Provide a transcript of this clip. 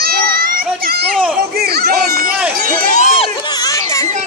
Go get him, Josh. Come on, Arthur.